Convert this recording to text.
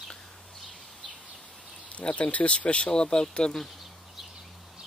Nothing too special about them.